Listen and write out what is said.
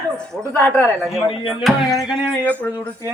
ఒడ్డు దాటాలి. మరి ఎల్లు కనుక నేను ఎప్పుడు చూడితే.